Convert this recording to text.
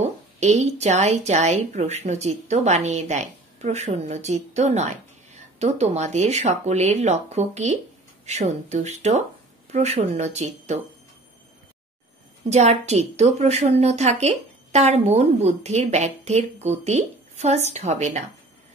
এই চাই চাই প্রশ্নচিত্ত বানিয়ে দেয়, প্রসন্ন চিত্ত নয়। তো তোমাদের সকলের লক্ষ্য কি? সন্তুষ্ট প্রসন্ন চিত্ত। যার চিত্ত প্রসন্ন থাকে তার মন বুদ্ধির ব্যর্থের গতি ফার্স্ট হবে না।